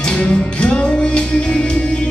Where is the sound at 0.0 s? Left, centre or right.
Left.